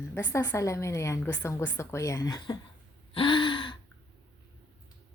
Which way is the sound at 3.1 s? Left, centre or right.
Left.